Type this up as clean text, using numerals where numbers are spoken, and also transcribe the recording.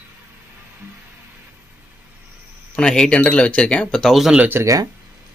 இப்போ நான் 800 வச்சுருக்கேன். இப்போ 1000 வச்சுருக்கேன்.